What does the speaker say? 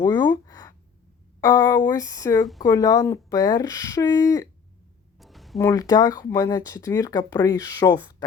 А ось Колян перший мультях в мене четвірка прийшов.